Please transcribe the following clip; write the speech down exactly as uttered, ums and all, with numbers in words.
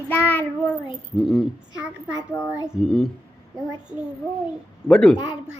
દાળ હોય, હમ શાક ભાત હોય, હમ રોટલી હોય, બધું. દાળ ભાત.